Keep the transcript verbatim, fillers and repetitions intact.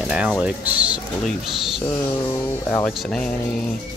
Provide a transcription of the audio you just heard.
And Alex, I believe so. Alex and Annie.